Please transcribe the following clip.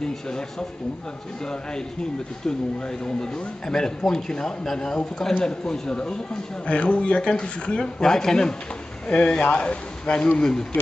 Links en rechtsaf kon, daar rij je dus nu met de tunnel rij je er onderdoor. En met het pontje naar de overkant. En met het pontje naar de overkant, ja. Hey Roel, jij kent die figuur? Ja, ik ken hem. Ja, wij noemden de